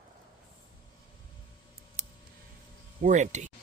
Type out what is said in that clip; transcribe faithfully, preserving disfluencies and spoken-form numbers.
We're empty.